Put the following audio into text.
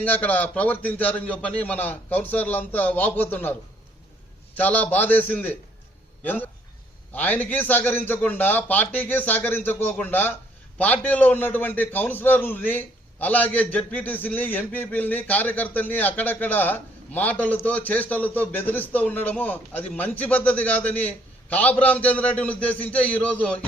అక్కడ ప్రవర్తించారని చెప్పని మన కౌన్సిలర్లంతా వాపోతున్నారు. చాలా బాధేసింది. ఆయనకి సహకరించకుండా, పార్టీకి సహకరించుకోకుండా పార్టీలో ఉన్నటువంటి కౌన్సిలర్లని, అలాగే జెడ్పీటీసీని, ఎంపీపీలని, కార్యకర్తల్ని అక్కడక్కడ మాటలతో చేష్టలతో బెదిరిస్తూ ఉండడము అది మంచి పద్ధతి కాదని కాపు రామచంద్రారెడ్డిని ఉద్దేశించే ఈరోజు.